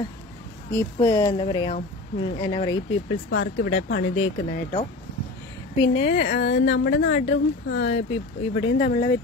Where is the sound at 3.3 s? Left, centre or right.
Left.